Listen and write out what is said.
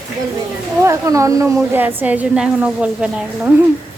ও এখন অন্য মুডে আছে, এই জন্য এখনও বলবে না এগুলো।